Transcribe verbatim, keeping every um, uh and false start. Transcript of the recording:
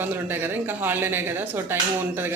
ఇబ్బందులు ఉంటాయి కదా, ఇంకా హాలిడేనే కదా, సో టైం ఉంటుంది.